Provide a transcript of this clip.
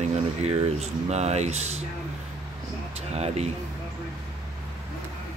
Under here is nice and tidy.